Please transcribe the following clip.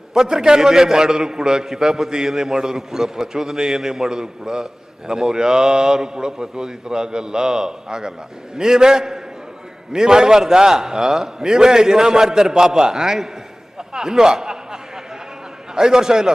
ಪತ್ರಿಕೆ ಏನೇ ಮಾಡಿದ್ರು ಕೂಡ, ಕಿತಾಪತಿ ಏನೇ ಮಾಡಿದ್ರು ಕೂಡ, ಪ್ರಚೋದನೆ ಏನೇ ಮಾಡಿದ್ರು ಕೂಡ, ನಮ್ಮವ್ರು ಯಾರು ಕೂಡ ಪ್ರಚೋದಿತರಾಗಲ್ಲ. ಆಗಲ್ಲ. ನೀವೇ ಮಾಡಬಾರ್ದಾ? ಆ? ನೀವೇ ಪೂಜೆ ದಿನ ಮಾಡ್ತಾರೆ ಪಾಪ. ಆಯ್ತು. ಇಲ್ವಾ? 5 ವರ್ಷ ಇಲ್ಲ.